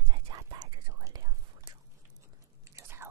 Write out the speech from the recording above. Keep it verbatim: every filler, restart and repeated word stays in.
在家待着就会脸浮肿，这才。